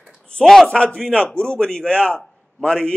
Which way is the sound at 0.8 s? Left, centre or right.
Centre.